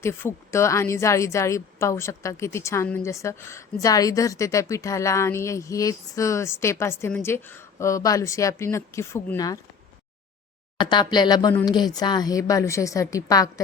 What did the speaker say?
ते फुगतं आणि जाळी जाळी पाहू शकता किती छान, म्हणजे असं जाळी धरते त्या पिठाला आणि हेच स्टेप असते, म्हणजे बालुशाही आपली नक्की फुगणार. आता आपल्याला बनवून घ्यायचा आहे बालुशाहीसाठी पाक.